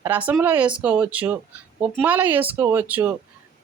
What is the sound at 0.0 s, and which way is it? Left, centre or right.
Speech, centre.